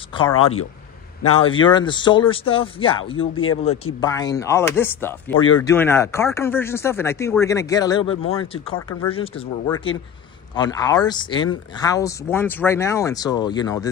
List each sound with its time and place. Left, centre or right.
0.1 s speech: centre
1.3 s speech: centre
3.2 s speech: left
4.0 s speech: centre